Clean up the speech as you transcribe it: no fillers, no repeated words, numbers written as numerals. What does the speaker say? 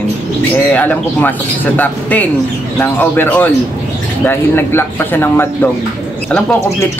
Eh, alam ko pumasok siya sa top 10 ng overall dahil nag-lock pa siya ng Mad Dog. Alam ko complete.